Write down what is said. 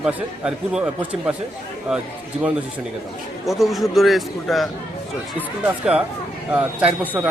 পাশে আর পূর্ব পশ্চিম পাশে জীবনানন্দ শিশু নিকেতন। কত বছর ধরে স্কুলটা চলছে? স্কুলটা আজকে 4 বছর।